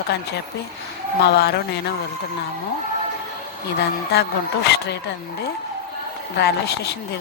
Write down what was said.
అని చెప్పి మా వారు నేను వెళ్తున్నాము. ఇదంతా గుంటూరు స్ట్రీట్ అండి. Railway station.